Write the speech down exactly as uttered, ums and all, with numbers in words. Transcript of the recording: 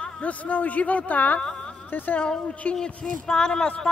Do svého života, chce se ho učinit svým pánem a.